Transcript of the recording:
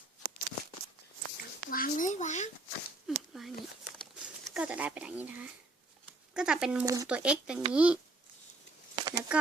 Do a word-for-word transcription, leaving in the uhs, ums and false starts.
วางเลยวาง อืมวางอย่างนี้ ก็จะได้เป็นอย่างนี้นะคะ ก็จะเป็นมุมตัว X อย่างนี้ แล้วก็